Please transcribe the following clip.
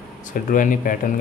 So draw any pattern.